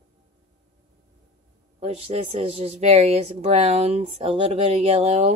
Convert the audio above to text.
Which this is just various browns, a little bit of yellow.